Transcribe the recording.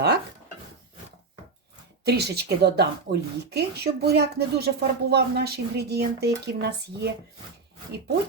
Так. Трішечки додам олійки, щоб буряк не дуже фарбував наші інгредієнти, які в нас є. І потім.